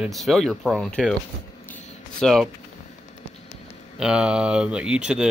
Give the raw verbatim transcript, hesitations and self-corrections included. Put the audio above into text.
It's failure prone too. So uh, each of the